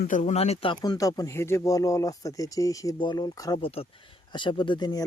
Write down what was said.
नंतर उन्हाने तापून तापून हे जे बॉल वॉल असतात, त्याचे हे बॉल वॉल खराब होतात. अशा पद्धतीने.